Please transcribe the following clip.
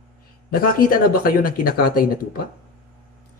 Nakakita na ba kayo ng kinakatay na tupa?